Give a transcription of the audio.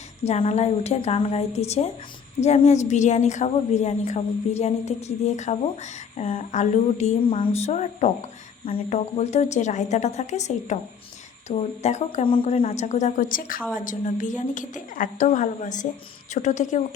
জানালায় উঠে গান গাইতেছে যে আমি আজ বিরিয়ানি খাবো, বিরিয়ানি খাবো। বিরিয়ানিতে কী দিয়ে খাবো? আলু, ডিম, মাংস আর টক। মানে টক বলতে যে রায়তাটা থাকে সেই টক। তো দেখো কেমন করে নাচাকুদা করছে খাওয়ার জন্য। বিরিয়ানি খেতে এত ভালোবাসে ছোটো থেকে। ও।